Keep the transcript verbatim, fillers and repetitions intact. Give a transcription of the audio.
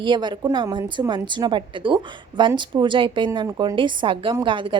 అయ్యే వరకు నా మనసు మనసున పట్టదు. వన్స్ పూజ అయిపోయింది అనుకోండి, సగం కాదు కదా.